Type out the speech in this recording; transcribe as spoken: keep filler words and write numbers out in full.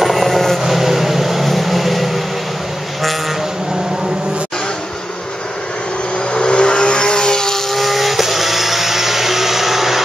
(no speech)